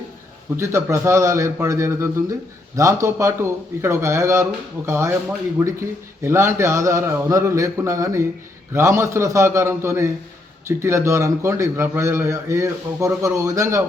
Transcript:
ఉచిత ప్రసాదాలు ఏర్పాటు జరుగుతుంది. దాంతోపాటు ఇక్కడ ఒక అయ్యగారు, ఒక ఆయమ్మ ఈ గుడికి ఎలాంటి ఆధార వనరు లేకున్నా కానీ గ్రామస్తుల సహకారంతోనే చిట్టీల ద్వారా అనుకోండి, ప్రజలు ఒకరొకరు విధంగా.